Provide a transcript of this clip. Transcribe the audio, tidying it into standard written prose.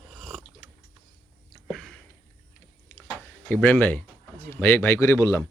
ইব্রাহিম ভাই, ভাই ভাই করে বললাম।